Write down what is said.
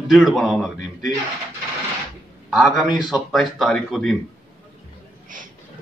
सुदृढ बनाउनको निम्ति आगामी 27 तारिकको दिन।